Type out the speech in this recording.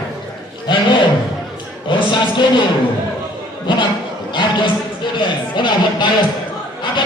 Hello. Osas Kobo. Una have just stay there. Una buy.